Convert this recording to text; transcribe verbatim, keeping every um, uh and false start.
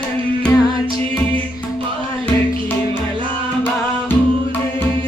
धन्याची पालखी मला वाहू दे.